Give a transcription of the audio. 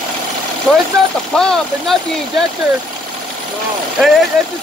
So it's not the pump, it's not the injector. No. It's the